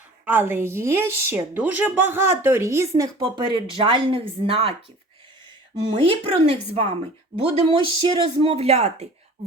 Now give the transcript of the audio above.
Але є ще дуже багато різних попереджальних знаків. Ми про них з вами будемо ще розмовляти.